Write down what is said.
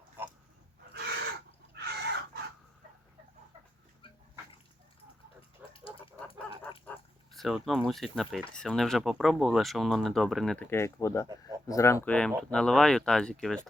Все одно мусять напитися. Вони вже попробували, що воно недобре, не таке, як вода. Зранку я їм тут наливаю, тазики.